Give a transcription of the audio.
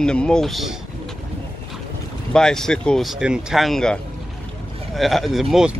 The most bicycles in Tanga. The most